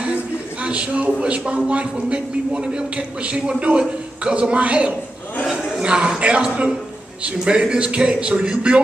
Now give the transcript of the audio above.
I sure wish my wife would make me one of them cakes, but she won't do it because of my health. Now, I asked her, she made this cake, so you be on.